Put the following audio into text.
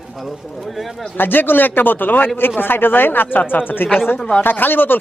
হ্যাঁ, যে কোনো একটা বোতল। বাবা, একটু সাইডে যাইন। আচ্ছা আচ্ছা আচ্ছা, ঠিক আছে। হ্যাঁ, খালি বোতল।